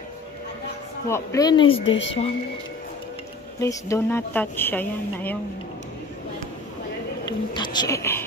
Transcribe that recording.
What plane is this one? Please do not touch. Ayan, ayun. Don't touch it.